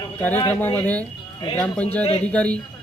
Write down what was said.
कार्यक्रमामध्ये ग्रामपंचायत अधिकारी.